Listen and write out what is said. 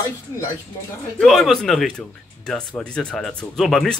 Leichten Unterhaltung. Ja, irgendwas in der Richtung. Das war dieser Teil dazu. So, beim nächsten